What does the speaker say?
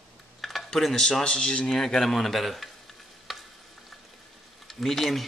Put in the sausages in here. I got them on about a medium.